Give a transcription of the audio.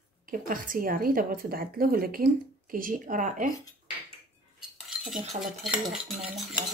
كيبقى اختياري الا بغيتو تعدلوه، ولكن كيجي رائع. غادي نخلط هاد الورق النعناع مع.